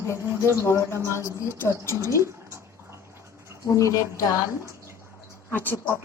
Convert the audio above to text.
বেগুন দিয়ে মরলা মাছ দিয়ে চচ্চড়ি, পনিরের ডাল আছে, পটল।